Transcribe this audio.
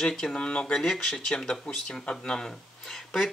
Намного легче, чем, допустим, одному.